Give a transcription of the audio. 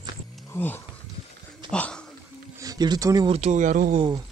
ஓ எடுத்தோடனே ஒருத்தர் யாரோ.